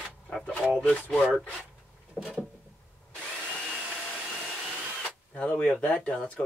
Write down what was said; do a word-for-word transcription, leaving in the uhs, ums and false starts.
After all this work. Now that we have that done, let's go.